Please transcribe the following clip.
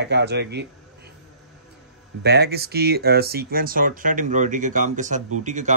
आ जाएगी। बैक इसकी सीक्वेंस और थ्रेड एम्ब्रॉयडरी के काम के साथ बूटी के काम।